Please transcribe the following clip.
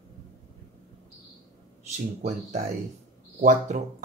54.